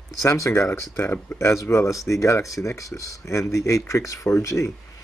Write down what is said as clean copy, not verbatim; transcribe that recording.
Samsung Galaxy Tab, as well as the Galaxy Nexus and the Atrix 4G.